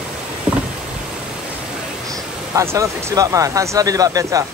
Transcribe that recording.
Hansel will fix it back, man. Hansel will build it back better.